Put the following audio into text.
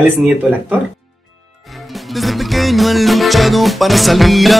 Nieto, el actor. Desde pequeño han luchado para salir.